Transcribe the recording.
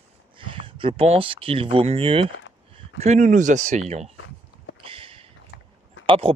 Je pense qu'il vaut mieux que nous nous asseyions. À propos.